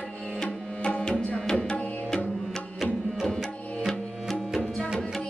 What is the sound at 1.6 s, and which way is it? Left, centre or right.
Tabla, centre.